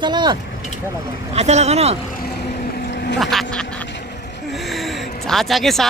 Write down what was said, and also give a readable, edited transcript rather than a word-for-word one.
अच्छा लगा, अच्छा लगा ना? चाचा के साथ।